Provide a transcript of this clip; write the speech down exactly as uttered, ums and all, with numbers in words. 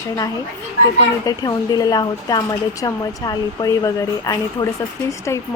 आहे, ते पण इथे ठेवून दिलेलं आहोत. त्यामध्ये चम्मच, आली, पळी वगैरे आणि थोडंसं फ्रीज टाईप.